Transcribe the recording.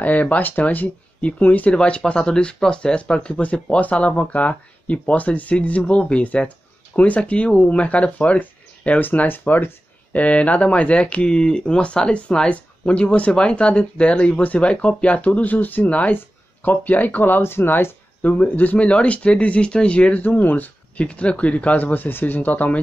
Bastante, e com isso ele vai te passar todo esse processo para que você possa alavancar e possa se desenvolver, certo? Com isso aqui, o mercado Forex, os sinais Forex, nada mais é que uma sala de sinais onde você vai entrar dentro dela e você vai copiar todos os sinais, copiar e colar os sinais dos melhores traders estrangeiros do mundo. Fique tranquilo, caso você seja totalmente